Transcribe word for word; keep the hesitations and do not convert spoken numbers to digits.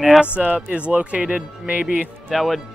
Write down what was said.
NASA is located, maybe. That would